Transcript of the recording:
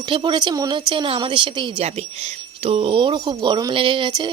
উঠে পড়েছে, মনে হচ্ছে না আমাদের সাথেই যাবে। তো ওরও খুব গরম লেগে গেছে।